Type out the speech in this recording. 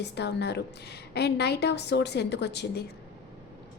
ఉన్నారు. And knight of swords ఎందుకు వచ్చింది?